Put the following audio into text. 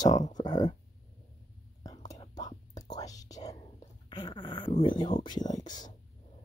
Song for her. I'm gonna pop the question. I really hope she likes.